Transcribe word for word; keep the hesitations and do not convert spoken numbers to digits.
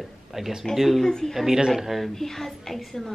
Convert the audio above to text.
I guess we do. It's because he I mean, it doesn't hurt. He has eczema.